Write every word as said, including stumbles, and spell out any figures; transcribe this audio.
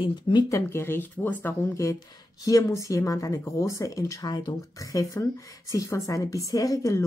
Mit dem Gericht, wo es darum geht, hier muss jemand eine große Entscheidung treffen, sich von seiner bisherigen